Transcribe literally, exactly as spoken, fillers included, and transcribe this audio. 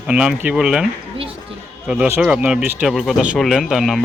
আর নাম কি বললেন? বৃষ্টি। তো দর্শক, আপনারা বৃষ্টি আপুর কথা শুনলেন, তার নাম্বার।